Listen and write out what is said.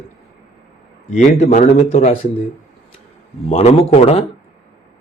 ఏంటి మన నిమిత్తం రాసింది? మనము కూడా.